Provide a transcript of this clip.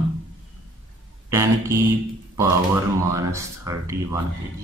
10 की power -31 kg।